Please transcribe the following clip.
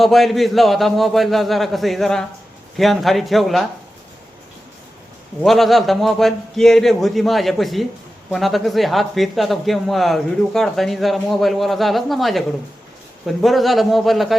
Mobile भिजला होता. मोबाईलला जरा कसं आहे, जरा फॅन खाली ठेवला, ओला झाला होता mobile. Care bag होती माझ्यापाशी, पण आता कसं आहे, हात फित आता व्हिडिओ काढताना जरा मोबाईल ओला झालाच ना माझ्याकडून. पण बरं झालं मोबाईलला काय.